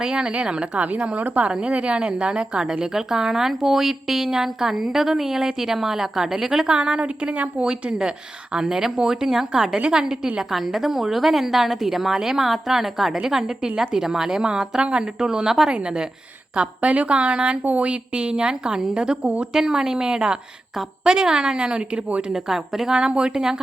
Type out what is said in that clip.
പറയുകയാണല്ലേ, നമ്മുടെ കവി നമ്മളോട് പറഞ്ഞു തരികയാണ് എന്താണ്? കടലുകൾ കാണാൻ പോയിട്ട് ഞാൻ കണ്ടത് നീളെ തിരമാല. കടലുകൾ കാണാൻ ഒരിക്കലും ഞാൻ പോയിട്ടുണ്ട്, അന്നേരം പോയിട്ട് ഞാൻ കടൽ കണ്ടിട്ടില്ല. കണ്ടത് മുഴുവൻ എന്താണ്? തിരമാലയെ മാത്രമാണ്. കടൽ കണ്ടിട്ടില്ല, തിരമാലയെ മാത്രം കണ്ടിട്ടുള്ളൂ എന്നാണ് പറയുന്നത്. കപ്പൽ കാണാൻ പോയിട്ട് ഞാൻ കണ്ടത് കൂറ്റൻ മണിമേട. കപ്പൽ കാണാൻ ഞാൻ ഒരിക്കലും പോയിട്ടുണ്ട്, കപ്പൽ കാണാൻ പോയിട്ട് ഞാൻ